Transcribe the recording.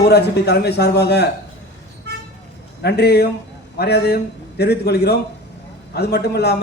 ஊராட்சி தலைமை சார்பாக நன்றியையும் மரியாதையும் தெரிவித்துக் கொள்கிறோம். அது மட்டும் இல்லாமல்.